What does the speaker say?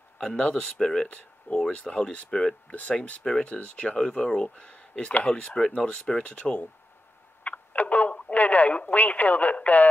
another spirit, or is the Holy Spirit the same spirit as Jehovah, or is the Holy Spirit not a spirit at all? Well, no. We feel that